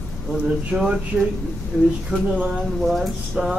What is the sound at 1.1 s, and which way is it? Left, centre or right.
Speech, centre.